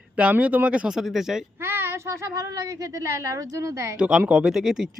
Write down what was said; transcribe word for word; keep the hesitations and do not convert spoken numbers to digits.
তা আমিও তোমাকে শশা দিতে চাই। হ্যাঁ, শশা ভালো লাগে খেতে লায়লার, ওর জন্য দেয়। তো আমি কবে থেকেই তো।